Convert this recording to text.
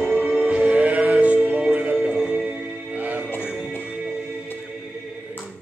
Yes, glory to God. Hallelujah. Amen.